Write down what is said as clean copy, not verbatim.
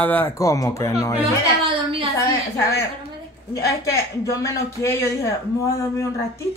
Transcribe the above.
¿Cómo que no? Yo estaba dormida así. ¿Sabe? Es que yo me noqueé, yo dije, me voy a dormir un ratito.